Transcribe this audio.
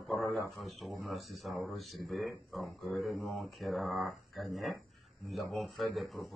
Parole y'a fɔ cogo min na sisan, Rose Sidibe, donc réunion kɛra ka ɲɛ. Nous avons fait des propositions.